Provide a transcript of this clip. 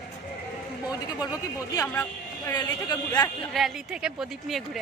বৌদিকে বলবো কি, বৌদি আমরা র্যালি থেকে ঘুরে আসলাম। র্যালি থেকে প্রদীপ নিয়ে ঘুরে।